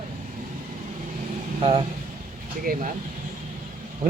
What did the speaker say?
Ha? Sige, ma'am.